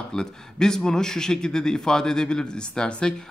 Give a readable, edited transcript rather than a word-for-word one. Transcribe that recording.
Biz bunu şu şekilde de ifade edebiliriz istersek.